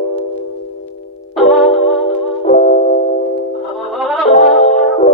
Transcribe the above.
(no speech)